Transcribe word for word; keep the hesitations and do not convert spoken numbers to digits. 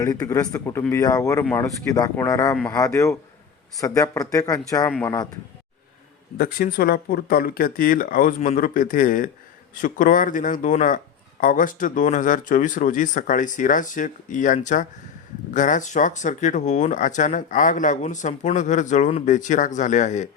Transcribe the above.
दलितग्रस्त कुटुंबियावर माणुसकी दाखवणारा महादेव सध्या प्रत्येकांच्या मनात. दक्षिण सोलापूर तालुक्यातील औज मंद्रुप येथे शुक्रवार दिनांक दोन ऑगस्ट दोन हजार चोवीस रोजी सकाळी सिराज शेख यांच्या घरात शॉर्ट सर्किट होऊन अचानक आग लागून संपूर्ण घर जळून बेचिराख झाले आहे.